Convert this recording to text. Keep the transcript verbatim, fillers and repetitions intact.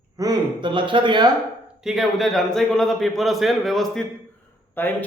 हम्म तर लक्षात घ्या. ठीक आहे. उद्या ज्यांचाही कोणाचा पेपर असेल, व्यवस्थित टाइम.